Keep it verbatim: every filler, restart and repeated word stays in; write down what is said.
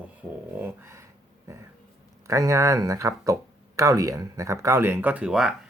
โห การงานนะครับตก เก้า เหรียญนะครับ เก้า เหรียญก็ถือว่า